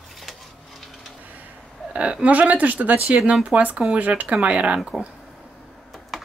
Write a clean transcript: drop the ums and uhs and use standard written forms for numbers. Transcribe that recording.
Możemy też dodać jedną płaską łyżeczkę majeranku.